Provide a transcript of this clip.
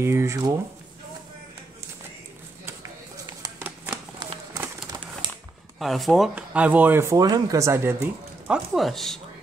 Usual. Alright, 4. I've already fought him because I did the Oculus.